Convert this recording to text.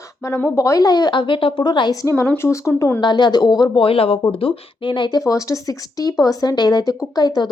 మనము బాయిల్ అయ్యేటప్పుడు రైస్ని మనం చూసుకుంటూ ఉండాలి, అది ఓవర్ బాయిల్ అవ్వకూడదు. నేనైతే ఫస్ట్ 60% ఏదైతే కుక్ అవుతుందో.